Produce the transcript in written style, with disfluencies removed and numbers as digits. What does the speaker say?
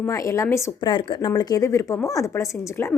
எல்லாமே சூப்பராக இருக்குது. நம்மளுக்கு எது விருப்பமோ அது போல் செஞ்சுக்கலாம்.